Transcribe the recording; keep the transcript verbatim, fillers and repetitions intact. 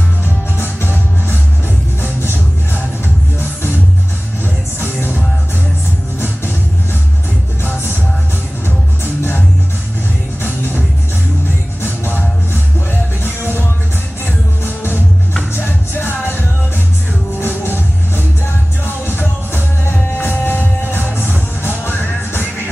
Baby, let me show you how to move your feet. Let's get wild, dance to the beat. Get the bus, get local tonight. You make me wicked, you make me wild. Whatever you want me to do, Cha-cha, I love you too. And I don't go for less. Less, baby.